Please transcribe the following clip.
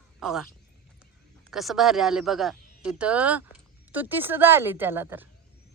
बघा कसं भारी आले बघा. इथं तुती सुद्धा आली त्याला तर.